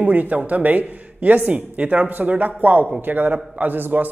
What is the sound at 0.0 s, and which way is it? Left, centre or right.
A man's voice, right.